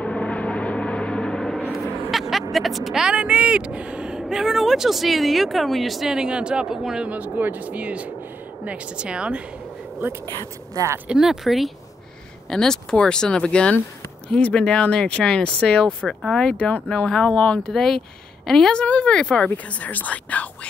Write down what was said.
That's kind of neat. Never know what you'll see in the Yukon when you're standing on top of one of the most gorgeous views next to town. Look at that. Isn't that pretty? And this poor son of a gun, he's been down there trying to sail for I don't know how long today, and he hasn't moved very far because there's like no wind.